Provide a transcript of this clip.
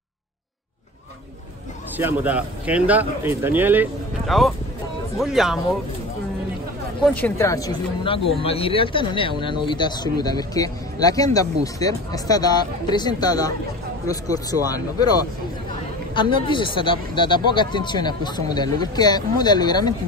Siamo da Kenda e Daniele. Ciao! Vogliamo concentrarci su una gomma che in realtà non è una novità assoluta, perché la Kenda Booster è stata presentata lo scorso anno, però a mio avviso è stata data poca attenzione a questo modello perché è un modello veramente